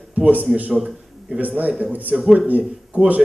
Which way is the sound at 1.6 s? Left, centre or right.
Right.